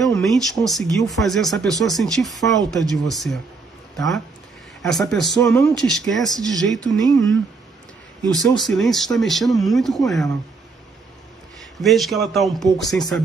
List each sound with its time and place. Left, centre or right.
0.0 s speech: centre
8.3 s speech: centre
11.8 s speech: centre